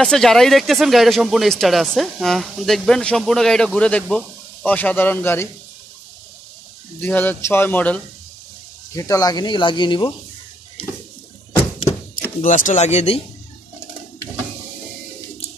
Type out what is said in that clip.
আচ্ছা, যারাই দেখতেছেন গাড়িটা সম্পূর্ণ স্টার্টে আছে। হ্যাঁ, দেখবেন সম্পূর্ণ গাড়িটা ঘুরে দেখবো। অসাধারণ গাড়ি, 2006 মডেল। গেটটা লাগিয়ে নিব, গ্লাসটা লাগিয়ে দিই।